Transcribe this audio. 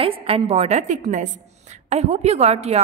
And border thickness. I hope you got your